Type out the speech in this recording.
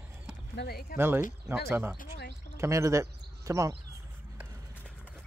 Millie, come Millie, not so much. Come away, come on. Come out of that. Come on.